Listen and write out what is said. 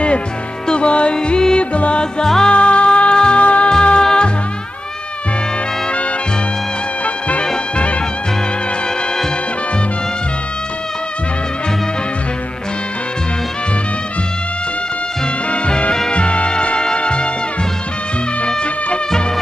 Твои глаза.